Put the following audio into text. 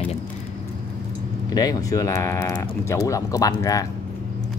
Nhìn cái đế hồi xưa là ông chủ là ông có banh ra.